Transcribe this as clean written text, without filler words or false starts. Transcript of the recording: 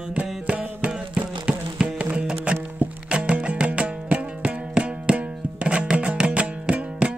Ey dağlar taşlar benim.